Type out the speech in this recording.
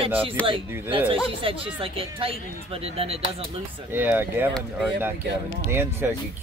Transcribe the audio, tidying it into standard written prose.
Enough, you could do this. That's what she said. She's like, it tightens, but then it doesn't loosen. Yeah, Gavin, or not Gavin, Dan says you